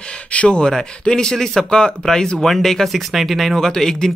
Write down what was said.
Show हो रहा है। तो इनिशियली सबका प्राइस 1 डे का 699 होगा, तो एक दिन।